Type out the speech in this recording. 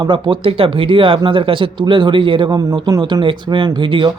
আমরা প্রত্যেকটা ভিডিও আপনাদের কাছে তুলে ধরি যে এরকম নতুন নতুন এক্সপেরিমেন্ট ভিডিও।